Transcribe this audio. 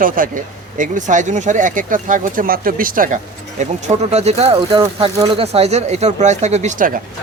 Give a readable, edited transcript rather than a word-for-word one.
থাকে। এগুলো সাইজ অনুসারে এক একটা থাক হচ্ছে মাত্র 20 টাকা, এবং ছোটোটা যেটা ওটারও থাকবে হলো সাইজের, এটার প্রাইস থাকবে 20 টাকা।